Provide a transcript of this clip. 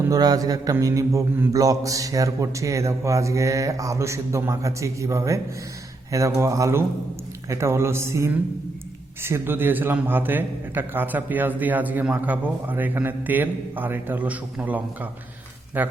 বন্ধুরা, আজকে একটা mini blog share করছি। এই দেখো, আজকে আলু সিদ্ধ মাখাচ্ছি কিভাবে। এ দেখো আলু, এটা হলো সিম সিদ্ধ দিয়েছিলাম ভাতে, এটা কাঁচা পেঁয়াজ দিয়ে আজকে মাখাবো। আর এখানে তেল, আর এটা হলো শুকনো লঙ্কা। দেখো।